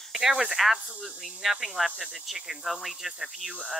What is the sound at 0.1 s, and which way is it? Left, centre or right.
Speech, centre.